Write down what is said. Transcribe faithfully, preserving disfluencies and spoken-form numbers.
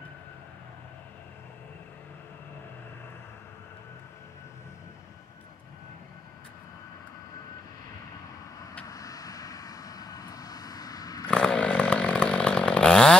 (no speech)